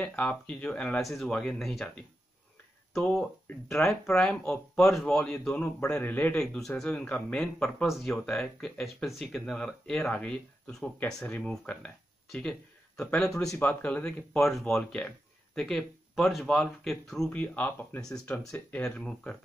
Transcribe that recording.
आपकी जो एनालिसिस वो आगे नहीं जाती। तो ड्राई प्राइम और पर्ज वॉल्व ये दोनों बड़े रिलेट है एक दूसरे से। इनका मेन पर्पस ये होता है कि HPLC के अंदर अगर एयर आ गई तो उसको कैसे रिमूव करना है, ठीक है। तो पहले थोड़ी सी बात कर लेते हैं कि पर्ज वॉल्व क्या है। देखिए, पर्ज वाल्व के थ्रू भी आप अपने सिस्टम से एयर रिमूव करते।